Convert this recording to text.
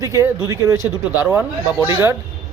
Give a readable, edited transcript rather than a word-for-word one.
দুদিকে রয়েছে দুটো দারোয়ান বা বডিগার্ড।